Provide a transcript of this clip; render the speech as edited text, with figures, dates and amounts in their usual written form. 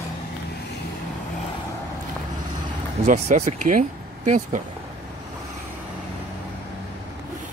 Os acessos aqui é tenso, cara.